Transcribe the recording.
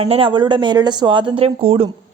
കണ്ണൻ അവളുടെ മേലുള്ള സ്വാതന്ത്ര്യം കൂടും.